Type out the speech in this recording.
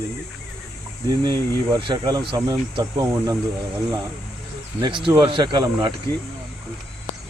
దీన్ని ఈ వర్షాకాలం సమయం తక్కువ ఉన్నందువలన నెక్స్ట్ వర్షాకాలం నాటికి.